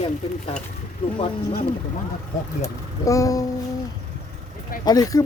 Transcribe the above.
ลี้ยงเป็นจากลูกอ่อนขึ้นมามันก็ประมาณสัก 6 เดือน เออ อันนี้คือ